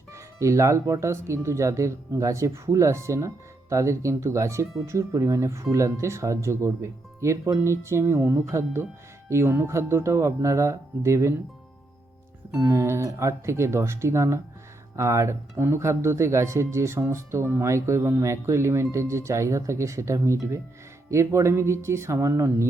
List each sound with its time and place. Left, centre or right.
0.1 s speech: right
12.5 s speech: right